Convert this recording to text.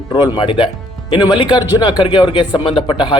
Troll ಮಾಡಿದೆ. ಇನ್ನು ಮಲ್ಲಿಕಾರ್ಜುನ ಖರ್ಗೆ ಅವರಿಗೆ ಸಂಬಂಧಪಟ್ಟ ಹಾಗೆ.